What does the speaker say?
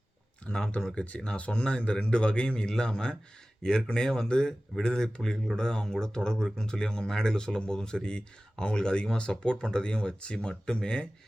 நாம் தமிழர் கட்சி. நான் சொன்ன இந்த ரெண்டு வகையும் இல்லாமல் ஏற்கனவே வந்து விடுதலை புலிகளோட அவங்களோட தொடர்பு இருக்குன்னு சொல்லி அவங்க மேடையில் சொல்லும் போதும் சரி, அவங்களுக்கு அதிகமாக சப்போர்ட் பண்ணுறதையும் வச்சு மட்டுமே.